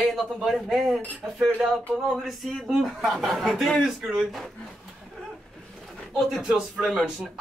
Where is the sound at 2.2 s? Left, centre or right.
Centre.